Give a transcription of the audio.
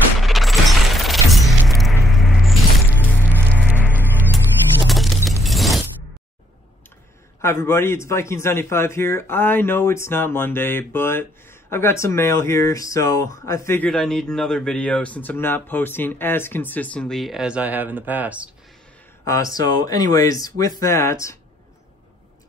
Hi everybody, it's Vikings95 here. I know it's not Monday, but I've got some mail here, so I figured I need another video since I'm not posting as consistently as I have in the past. So anyways, with that,